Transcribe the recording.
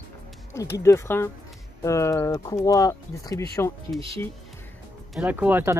Les guides de frein, courroie distribution qui est ici, et la courroie alternative.